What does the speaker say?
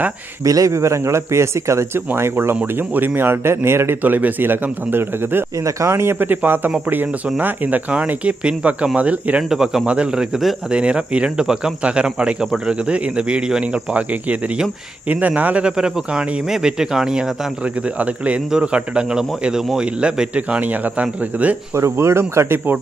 விலை விவரங்களை பேசி கதைச்சு வாங்கிக்கொள்ள முடியும். உரிமையாளர்கிட்ட நேரடி தொலைபேசி இலக்கம் தந்து கிடக்குது. இந்த காணியை பற்றி பார்த்தோம் அப்படி என்று சொன்னால் இந்த காணிக்கு பின்பக்கம் மதில், இரண்டு பக்கம் மதில் இருக்குது. அதே நேரம் இரண்டு பக்கம் தகரம் அடைக்கப்பட்டிருக்குது. இந்த வீடியோ நீங்கள் பார்க்க தெரியும். இந்த 4.5 பிறப்பு காணியுமே வெற்று காணியாகத்தான் இருக்குது. அதுக்குள்ள எந்த ஒரு கட்டிடங்களுமோ எதுவுமோ இல்லை, வெற்று காணியாகத்தான் இருக்குது. ஒரு வீடும் கட்டி போட்டு.